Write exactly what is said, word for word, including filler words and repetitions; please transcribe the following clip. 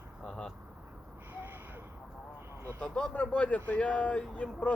Ага. Ну та добре, Бодя, то я їм просто.